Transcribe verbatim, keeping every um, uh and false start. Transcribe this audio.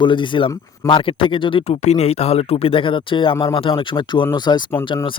বলে দিয়েছিলাম, মার্কেট থেকে যদি টুপি নেই তাহলে টুপি দেখা যাচ্ছে আমার মাথায় অনেক সময় চুয়ান্ন সাইজ, পঞ্চান্ন।